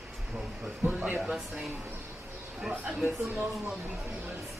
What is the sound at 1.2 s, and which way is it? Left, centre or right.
Speech, centre.